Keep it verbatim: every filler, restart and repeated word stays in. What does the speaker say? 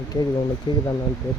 கேட்குது உங்களுக்கு கேட்குதான்னு தெரியல.